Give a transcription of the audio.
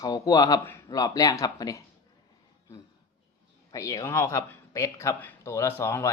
เข้าครัวครับ รอบแลงครับมื้อนี้ พระเอกของเฮาครับ เป็ดครับ ตัวละ